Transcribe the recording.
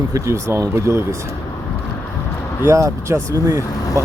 Хотів з вами поділитися. Я під час війни багато.